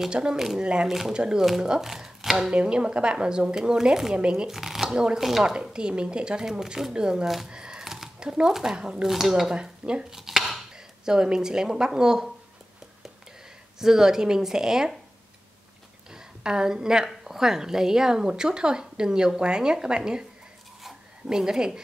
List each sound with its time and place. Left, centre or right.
0.1 s a woman's voice: centre
0.8 s a woman's voice: centre
2.5 s a woman's voice: centre
4.5 s a woman's voice: centre
7.4 s a sound: centre
7.8 s a sound: centre
8.2 s a woman's voice: centre
10.1 s dishes: centre
11.1 s a woman's voice: centre
13.7 s a woman's voice: centre
16.1 s a woman's voice: centre
21.3 s a woman's voice: centre